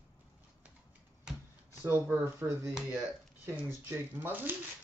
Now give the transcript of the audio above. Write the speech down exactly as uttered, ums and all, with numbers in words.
Silver for the uh, Kings, Jake Muzzin.